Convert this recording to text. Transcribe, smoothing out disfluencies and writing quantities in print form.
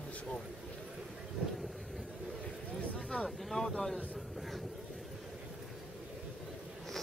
Nicht rum. Siehst du sie? Genau da ist sie.